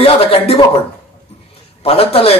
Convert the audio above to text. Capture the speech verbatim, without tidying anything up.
அதை கண்டிப்பா பண்ணணும். படத்துல.